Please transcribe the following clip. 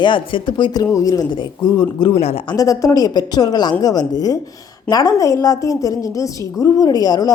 அது செத்து போய் திரும்ப உயிர் வந்ததே குருவினால். அந்த தத்தனுடைய பெற்றோர்கள் அங்கே வந்து நடந்த எல்லாத்தையும் தெரிஞ்சுட்டு ஸ்ரீ குருவனுடைய அருளால்.